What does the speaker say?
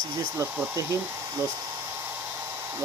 Los protegen los.